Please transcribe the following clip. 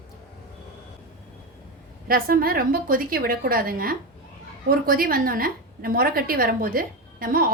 ரசமை ரொம்ப கொதிக்க விடக்கூடாதுங்க. ஒரு கொதி வந்தோடனே முறை கட்டி வரும்போது நம்ம